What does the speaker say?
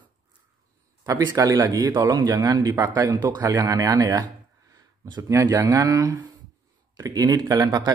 Tapi sekali lagi, tolong jangan dipakai untuk hal yang aneh-aneh ya. Maksudnya jangan trik ini kalian pakai.